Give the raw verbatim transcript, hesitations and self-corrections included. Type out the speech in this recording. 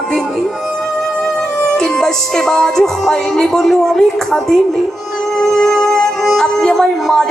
কাঁদিনি, কিংবা সেবা আজ হয়নি বলেও আমি কাঁদিনি। আপনি আমায় মারে।